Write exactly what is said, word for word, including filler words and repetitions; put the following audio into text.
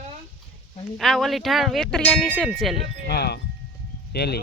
આ ઓલી ઢાળ વેકરિયાની છે ને સેલી? હા, ચેલી.